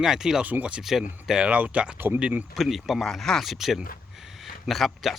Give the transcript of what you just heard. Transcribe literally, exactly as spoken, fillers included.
ง่ายที่เราสูงกว่า สิบ เซนแต่เราจะถมดินขึ้นอีกประมาณ ห้าสิบ เซน นะครับจะ